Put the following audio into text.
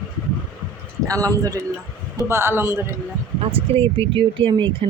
আলহামদুলিল্লাহ বা আলহামদুলিল্লাহ। আজকের এই ভিডিওটি আমি এখানে।